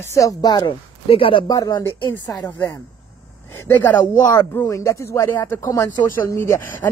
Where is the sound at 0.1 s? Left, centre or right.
Left.